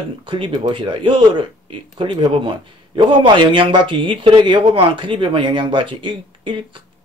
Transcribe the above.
클립해 봅시다. 요를 클립해 보면 요거만 영향받지, 이 트랙에 요거만 클립에만 영향받지.